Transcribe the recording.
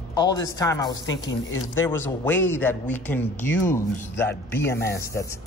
All this time I was thinking, if there was a way that we can use that BMS that's